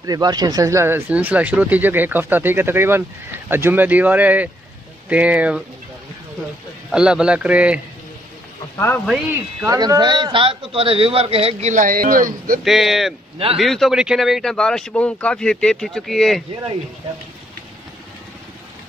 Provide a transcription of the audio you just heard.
تے بارشیں سلسلہ شروع تھی چکے، ہک ہفتہ تھی ڳئے تقریباً۔ اڄ جمعے دی ݙیہاڑ ہے تے اللہ بھلا کرے۔ ہاں بھائی، کل لیکن سائیں، ساکوں تہاݙے ویور کے ہک گلہ ہے۔ تے ویوز تہاکوں ݙکھیندے پئے، ٹائم بارش ٻہوں کافی تیز تھی چکی ہے۔